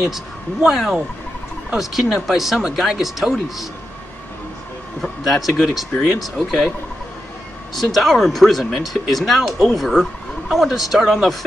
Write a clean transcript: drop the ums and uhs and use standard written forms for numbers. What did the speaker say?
Wow! I was kidnapped by some of Giygas toadies. That's a good experience? Okay. Since our imprisonment is now over, I want to start on the